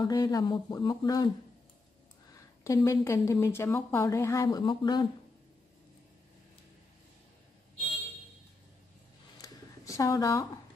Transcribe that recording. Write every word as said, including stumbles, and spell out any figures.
Đây là một mũi móc đơn. Chân bên cạnh thì mình sẽ móc vào đây hai mũi móc đơn. Sau đó.